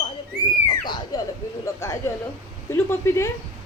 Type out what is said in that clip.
माझ्या पिलूला काय झालं? पिलूला काय झालं? पिलू, पप्पी दे.